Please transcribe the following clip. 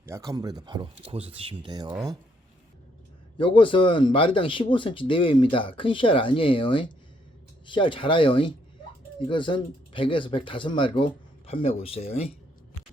약한 불에도 바로 구워서 드시면 돼요. 요것은 마리당 15cm 내외입니다. 큰 씨알 아니에요. 씨알 자라요. 이것은 100에서 105마리로 판매하고 있어요.